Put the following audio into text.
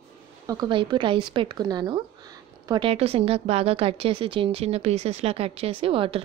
ఒకవైపు రైస్ పెట్టుకున్నాను. పొటాటోస్ ఇంకా బాగా కట్ చేసి చిన్న చిన్న పీసెస్లా కట్ చేసి వాటర్.